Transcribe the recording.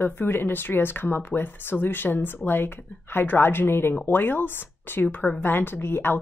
The food industry has come up with solutions like hydrogenating oils to prevent the